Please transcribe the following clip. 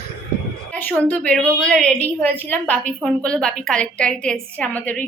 সন্তু বেরোবো বলে রেডি হয়েছিলাম, বাপি ফোন করলো, বাপি কালেক্টারিতে এসেছে আমাদের ওই।